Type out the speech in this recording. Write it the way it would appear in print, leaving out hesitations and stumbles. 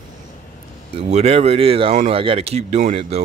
Whatever it is, I don't know. I got to keep doing it though.